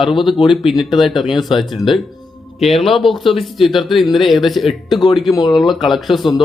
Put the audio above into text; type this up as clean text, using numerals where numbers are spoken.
60 കോടി പിന്നിട്ടതായിട്ട് അറിയാൻ സാധിച്ചിട്ടുണ്ട്. കേരള ബോക്സ് ഓഫീസ് ചിത്രത്തിൽ ഇന്നലെ ഏകദേശം 8 കോടിക്ക് മുകളിലുള്ള കളക്ഷൻ സ്വന്തം.